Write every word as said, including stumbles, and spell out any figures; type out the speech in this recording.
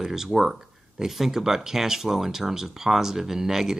Work. They think about cash flow in terms of positive and negative.